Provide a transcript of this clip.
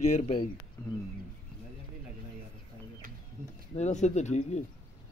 جیر پے گئی۔ نہیں، رسے تے ٹھیک ہے۔